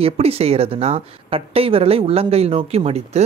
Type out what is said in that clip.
எப்படி செய்யறதுன்னா, கட்டை விரலை உள்ளங்கையில் நோக்கி மடித்து.